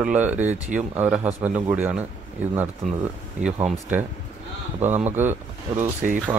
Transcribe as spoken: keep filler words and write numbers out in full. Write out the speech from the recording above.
ഉള്ള ചേച്ചിയും അവരെ ഹസ്ബൻഡും കൂടിയാണ് ഇത് നടത്തുന്നത്, ഈ ഹോം സ്റ്റേ. അപ്പോൾ നമുക്ക് ഒരു സേഫാണ്.